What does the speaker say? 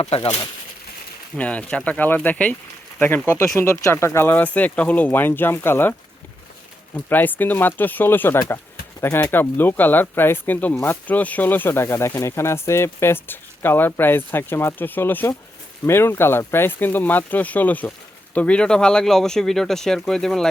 চারটা কালার, হ্যাঁ, চারটা কালার দেখাই। দেখেন কত সুন্দর চারটা কালার আছে। একটা হলো ওয়াইন জাম কালার, প্রাইস কিন্তু মাত্র 1600 টাকা। দেখেন একটা blue colour, price কিন্তু মাত্র 1600 টাকা। দেখেন এখানে আছে paste colour, price থাকছে মাত্র 1600। Maroon colour, price কিন্তু মাত্র 1600। তো ভিডিওটা ভালো লাগলে অবশ্যই ভিডিওটা শেয়ার করে দেবেন।